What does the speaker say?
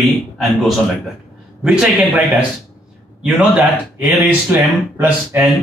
And goes on like that, which I can write as, you know that a raised to m plus n.